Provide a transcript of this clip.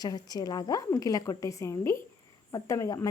వచ్చేలాగా గిల కొట్టేసేయండి. మొత్తం ఇక.